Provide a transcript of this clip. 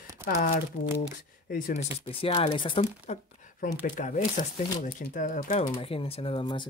Artbooks, ediciones especiales, hasta un rompecabezas tengo de Shintaro Kago, imagínense nada más.